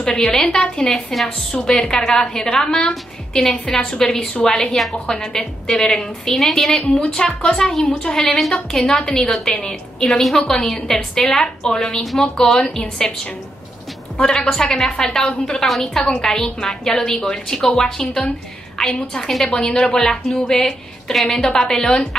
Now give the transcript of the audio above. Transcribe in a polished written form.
Súper violentas, tiene escenas súper cargadas de drama, tiene escenas súper visuales y acojonantes de ver en un cine. Tiene muchas cosas y muchos elementos que no ha tenido Tenet. Y lo mismo con Interstellar o lo mismo con Inception. Otra cosa que me ha faltado es un protagonista con carisma. Ya lo digo, el chico Washington, hay mucha gente poniéndolo por las nubes, tremendo papelón.